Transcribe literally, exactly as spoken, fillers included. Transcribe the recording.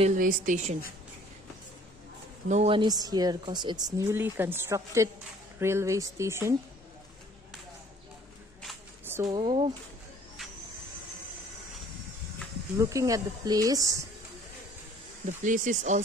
Railway station. No one is here because it's newly constructed railway station. So looking at the place, the place is also.